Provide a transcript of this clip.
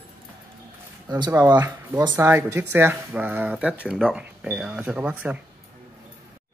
Em sẽ vào đo size của chiếc xe và test chuyển động để cho các bác xem.